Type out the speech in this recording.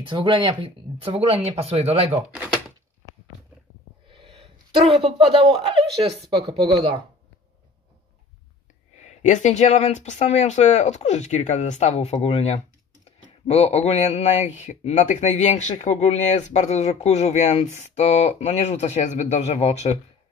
Co w ogóle nie pasuje do Lego. Trochę popadało, ale już jest spoko pogoda. Jest niedziela, więc postanowiłem sobie odkurzyć kilka zestawów ogólnie. Bo ogólnie na tych największych ogólnie jest bardzo dużo kurzu, więc to no nie rzuca się zbyt dobrze w oczy.